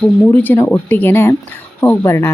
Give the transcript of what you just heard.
ಮೂರು ಜನ ಒಟ್ಟಿಗೆ ಹೋಗಿ ಬರೋಣ.